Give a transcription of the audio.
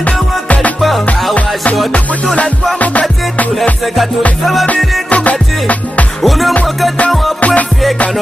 Wakalipa awasho tuputula twa mukati tuleseka tulife babili kukati uno mwakata wapwefye kano.